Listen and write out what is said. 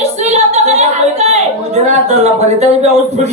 सुई लावता बरे हलकट. उद्या दल्ला पडले तरी बी.